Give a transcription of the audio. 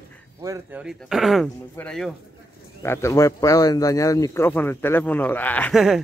Fuerte ahorita, fuerte, como si fuera yo. Puedo dañar el micrófono, el teléfono.